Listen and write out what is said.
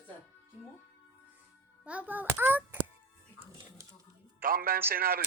Kim o? Baba ak. Tam ben seni arayacağım.